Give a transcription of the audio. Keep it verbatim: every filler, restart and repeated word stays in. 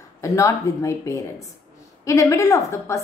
not with my parents. In the middle of the